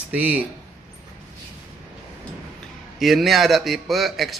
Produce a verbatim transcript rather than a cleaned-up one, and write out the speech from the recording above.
T. Ini ada tipe X.